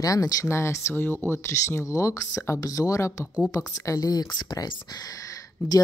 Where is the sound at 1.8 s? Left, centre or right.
Left.